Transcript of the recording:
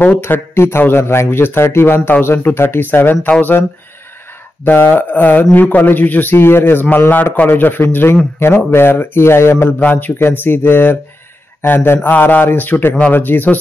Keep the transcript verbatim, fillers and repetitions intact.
Above thirty thousand rank, which is thirty-one thousand to thirty-seven thousand. The uh, new college which you see here is Malnad College of Engineering, you know, where A I M L branch you can see there, and then R R Institute Technology. So